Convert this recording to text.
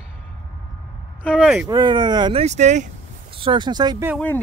All right, we're at a nice day. Construction site, bit windy.